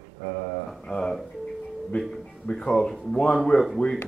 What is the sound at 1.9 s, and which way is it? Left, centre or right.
Speech, left.